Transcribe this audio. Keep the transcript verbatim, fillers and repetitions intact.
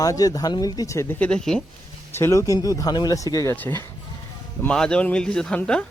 মা যে ধান মিলতিছে দেখে দেখে ছেলেও কিন্তু ধান মিলা শিখে গেছে। মা যেমন মিলতিছে ধানটা।